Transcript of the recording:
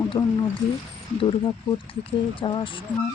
দামোদর নদী দুর্গাপুর থেকে যাওয়ার সময়।